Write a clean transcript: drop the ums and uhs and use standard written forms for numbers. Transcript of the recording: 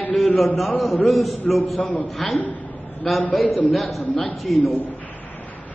លើលន់ នល់ ឬលោកសុង ថាញ់ ដើម្បីទម្លាក់សម្ដេចជីនុ។